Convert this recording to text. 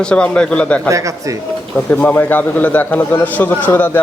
হিসেবে আমরা এগুলো দেখাচ্ছি। রকিব মামা, এই গাভীগুলো দেখানোর জন্য সুযোগ সুবিধা।